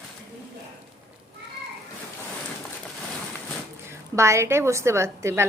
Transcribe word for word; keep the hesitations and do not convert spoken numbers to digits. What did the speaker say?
বাইরেটাই বসতে পারতে।